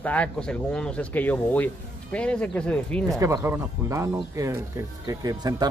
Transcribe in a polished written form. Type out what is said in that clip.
Tacos algunos, es que yo voy. Espérense que se defina. Es que bajaron a fulano, que sentaron.